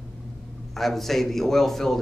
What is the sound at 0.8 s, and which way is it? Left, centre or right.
A man's voice, centre.